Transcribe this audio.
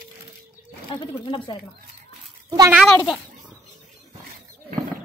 அதை பற்றி கொடுங்க. இந்த நான் தான் அடிப்பேன்.